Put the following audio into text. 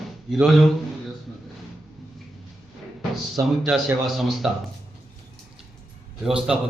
ఈరోజు సంయుక్త సేవా సంస్థ వ్యవస్థాపక.